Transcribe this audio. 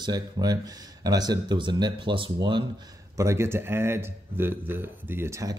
Right? And I said there was a net +1, but I get to add the attack.